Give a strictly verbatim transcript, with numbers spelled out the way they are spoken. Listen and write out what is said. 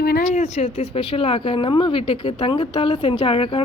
விநாயகர் சதுர்த்தி ஸ்பெஷலாக நம்ம வீட்டுக்கு தங்கத்தால் செஞ்ச அழகான.